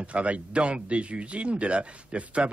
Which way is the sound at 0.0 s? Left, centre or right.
Right.